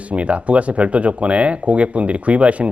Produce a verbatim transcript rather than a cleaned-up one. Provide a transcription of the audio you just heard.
있습니다. 부가세 별도 조건에 고객분들이 구입하신